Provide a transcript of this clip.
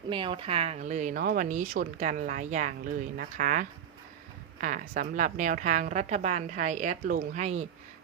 แนวทางเลยเนาะวันนี้ชนกันหลายอย่างเลยนะคะ สำหรับแนวทางรัฐบาลไทยแอดลงให้